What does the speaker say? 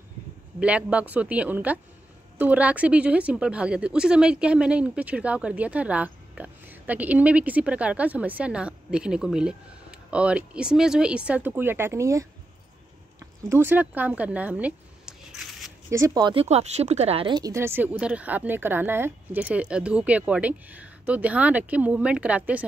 Black bugs होती हैं उनका, तो वो राख से भी जो है सिंपल भाग जाती है। उसी समय क्या है, मैंने इन पर छिड़काव कर दिया था राख का, ताकि इनमें भी किसी प्रकार का समस्या ना देखने को मिले। और इसमें जो है इस साल तो कोई अटैक नहीं है। दूसरा काम करना है हमने, जैसे पौधे को आप शिफ्ट करा रहे हैं इधर से उधर आपने कराना है, जैसे धूप के अकॉर्डिंग, तो ध्यान रखिए मूवमेंट कराते समय।